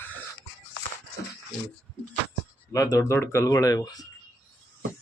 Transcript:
ಎಲ್ಲ ದೊಡ್ಡ ದೊಡ್ಡ ಕಲ್ಲುಗಳೇ ಇವು.